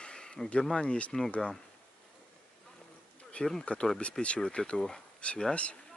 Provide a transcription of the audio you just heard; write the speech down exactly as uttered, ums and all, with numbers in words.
В Германии есть много фирм, которые обеспечивают эту связь.